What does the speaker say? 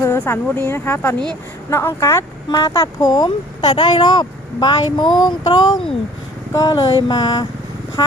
อสรรบุรีนะคะ ตอนนี้น้องออกัสมาตัดผมแต่ได้รอบบ่ายโมงตรง ก็เลยมาพัก